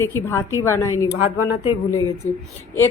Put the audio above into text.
দেখি ভাতই বানাইনি, ভাত বানাতেই ভুলে গেছি।